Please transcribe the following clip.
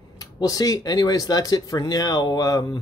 We'll see. Anyways, that's it for now.